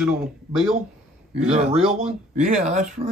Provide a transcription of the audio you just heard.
Bill? Is it a real one? Yeah, that's real.